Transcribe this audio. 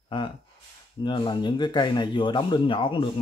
Nên là những cái cây này vừa đóng đinh nhỏ cũng được.